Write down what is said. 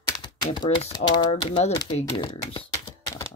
Empress are the mother figures.